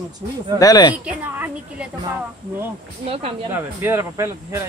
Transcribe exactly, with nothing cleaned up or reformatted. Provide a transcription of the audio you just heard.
Dele. Y que no, a Miki le tocaba. No. No cambiaron. Piedra, papel o tijera.